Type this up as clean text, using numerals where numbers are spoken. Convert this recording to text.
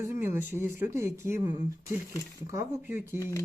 Зрозуміло, що є люди, які тільки каву п'ють і.